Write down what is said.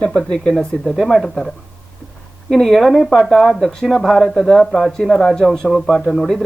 ಪತ್ರಿಕೆಯನ್ನು ಸಿದ್ಧತೆ ಮಾಡಿರ್ತಾರೆ. ಇನ್ನು ಏಳನೇ ಪಾಠ ದಕ್ಷಿಣ ಭಾರತದ ಪ್ರಾಚೀನ ರಾಜವಂಶಗಳು ಪಾಠ ನೋಡಿದರೆ.